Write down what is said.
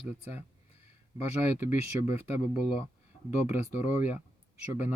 За це. Бажаю тобі, щоб в тебе було добре здоров'я, щоб